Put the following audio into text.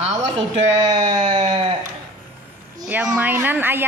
Awas udah. Yang mainan ayah.